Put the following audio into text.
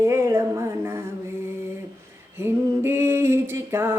ಮನವೇ. ಹಿಂಡಿ ಹಿಚಿಕ.